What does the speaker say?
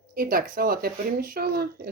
І так, салат я перемішала.